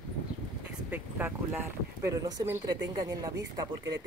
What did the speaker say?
Espectacular, pero no se me entretengan en la vista porque le